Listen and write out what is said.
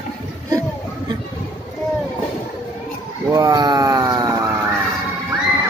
Wah.